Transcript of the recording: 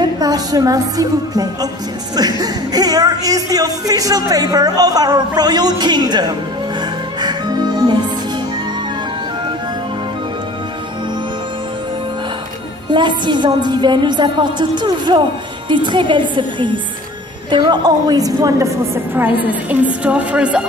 Le parchemin, s'il vous plaît. Oh, yes. Here is the official paper of our royal kingdom. Merci. La saison d'hiver nous apporte toujours des très belles surprises. There are always wonderful surprises in store for us.